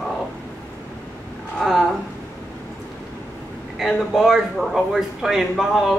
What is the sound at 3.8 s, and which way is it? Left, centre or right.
Speech, centre.